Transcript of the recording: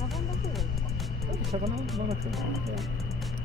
しゃがまなくても。